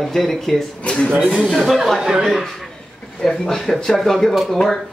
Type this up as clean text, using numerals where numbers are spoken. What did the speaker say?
Jadakiss. You look like a bitch. If Chuck don't give up the work,